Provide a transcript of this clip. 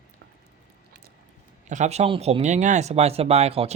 นะครับช่องผมง่ายๆ สบายๆ ขอแค่